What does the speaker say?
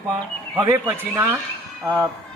પણ હવે પછીના.